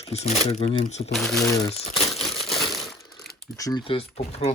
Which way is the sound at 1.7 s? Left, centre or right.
Left.